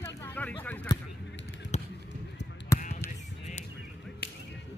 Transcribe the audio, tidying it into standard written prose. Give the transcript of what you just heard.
Got it, he's got it, he's got it, he's got it. Wow, nice swing.